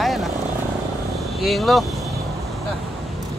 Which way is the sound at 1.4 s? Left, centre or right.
Centre.